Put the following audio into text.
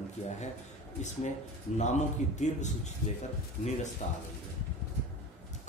किया है। इसमें नामों की दीर्घ सूची लेकर नीरसता आ गई है।